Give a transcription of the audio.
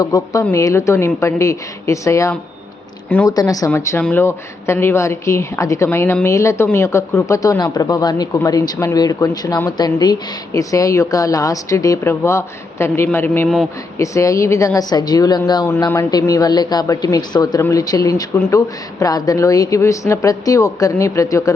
గొప్ప మేలుతో నింపండి యేసయ్య. నూతన సంవత్సరంలో తండ్రి వారికి అధికమైన మేళ్లతో మీ యొక్క కృపతో నా ప్రభ వారిని కుమరించమని వేడుకొంచున్నాము తండ్రి. యేసయ్య, ఈ యొక్క లాస్ట్ డే ప్రభా తండ్రి, మరి మేము యేసయ్య ఈ విధంగా సజీవులంగా ఉన్నామంటే మీ వల్లే కాబట్టి మీకు స్తోత్రములు చెల్లించుకుంటూ ప్రార్థనలో ఏకీభవిస్తున్న ప్రతి ఒక్కరిని, ప్రతి ఒక్కరు.